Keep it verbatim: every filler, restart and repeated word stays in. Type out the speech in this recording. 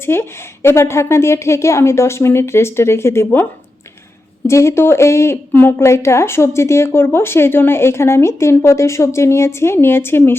এবার ঢাকনা দিয়ে ঢেকে আমি দশ মিনিট রেস্টে রেখে দিব। যেহেতু এই মোগলাইটা সবজি দিয়ে করব, সেই জন্য এখানে আমি তিন পদের সবজি নিয়েছি। নিয়েছি।